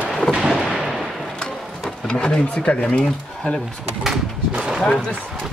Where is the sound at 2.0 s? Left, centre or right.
Left.